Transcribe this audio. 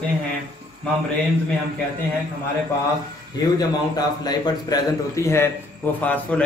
हैं। मेम्ब्रेन्स में हम कहते हैं कि हमारे पास huge amount of lipids present होती है, वो।